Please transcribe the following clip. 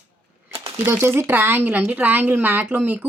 ఇది వచ్చేసి ట్రయాంగిల్ అండి. ట్రయాంగిల్ మ్యాట్లో మీకు.